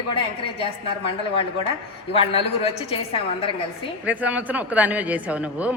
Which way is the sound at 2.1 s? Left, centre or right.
Centre.